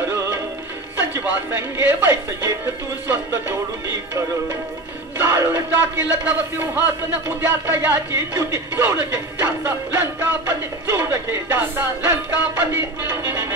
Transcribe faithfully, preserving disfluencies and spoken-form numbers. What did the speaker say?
सचिवा संगे बैस येत तू स्वस्त जोडून कर. जाळून टाकील तव सिंहासन उद्या तयाची ड्युटी. सोड घे त्याचा लंकापती, सोड घे त्याचा लंकापती.